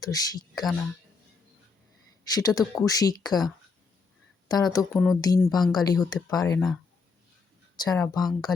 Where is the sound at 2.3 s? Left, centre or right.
Centre.